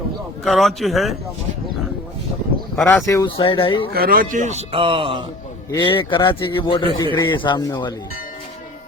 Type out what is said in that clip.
कराची है। कराची उस side I. Karachi. ये कराची की बॉर्डर दिख रही है सामने वाली।